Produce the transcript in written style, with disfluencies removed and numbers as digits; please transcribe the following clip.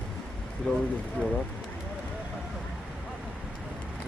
Kilolu gözüküyorlar.